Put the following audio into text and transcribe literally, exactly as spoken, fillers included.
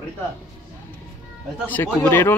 Se cubrieron.